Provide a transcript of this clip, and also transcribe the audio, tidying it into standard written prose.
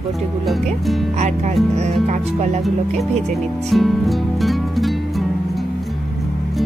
বটিগুলোকে আর কাঁচকলাগুলোকে ভেজে নিচ্ছি।